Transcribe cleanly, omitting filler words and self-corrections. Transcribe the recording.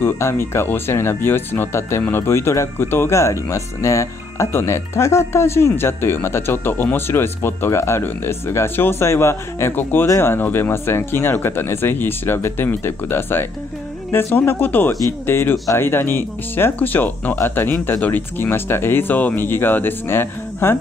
アミカ、おしゃれな美容室の建物、V トラック等がありますね。あとね、田形神社というまたちょっと面白いスポットがあるんですが、詳細はここでは述べません。気になる方ね、ぜひ調べてみてください。で、そんなことを言っている間に市役所のあたりにたどり着きました。映像右側ですね。反